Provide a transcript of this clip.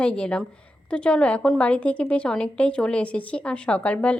গেলাম। তো চলো এখন বাড়ি থেকে বেশ অনেকটাই চলে এসেছি। আর সকালবেলা।